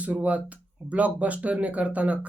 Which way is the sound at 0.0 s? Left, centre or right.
Right.